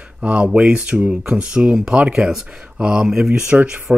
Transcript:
ways to consume podcasts. If you search, for